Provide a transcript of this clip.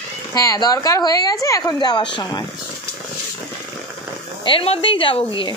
হ্যাঁ, দরকার হয়ে গেছে, এখন যাওয়ার সময়। এর মধ্যেই যাবো গিয়ে।